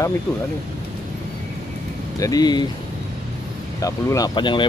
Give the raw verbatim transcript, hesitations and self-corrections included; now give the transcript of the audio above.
Itulah dia. Jadi tak perlu nak panjang lebar.